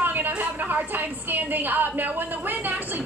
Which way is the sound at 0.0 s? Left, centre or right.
Right.